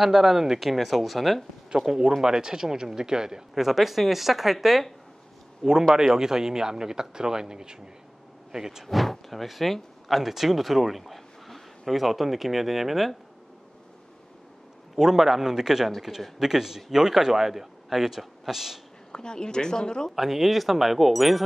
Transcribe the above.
한다라는 느낌에서 우선은 조금 오른발의 체중을 좀 느껴야 돼요. 그래서 백스윙을 시작할 때 오른발에 여기서 이미 압력이 딱 들어가 있는 게 중요해요. 알겠죠? 자, 백스윙. 안 돼. 지금도 들어 올린 거예요. 여기서 어떤 느낌이어야 되냐면은 오른발의 압력 느껴져요, 안 느껴져요? 느껴지지. 여기까지 와야 돼요. 알겠죠? 다시. 그냥 일직선으로? 아니, 일직선 말고 왼손.